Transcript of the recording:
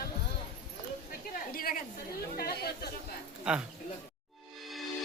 ಹಾಂ.